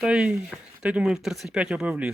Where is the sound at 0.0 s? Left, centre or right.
Centre.